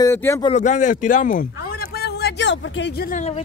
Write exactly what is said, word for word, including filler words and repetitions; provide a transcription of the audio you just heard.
De tiempo los grandes tiramos. Ahora puedo jugar yo, porque yo no le voy.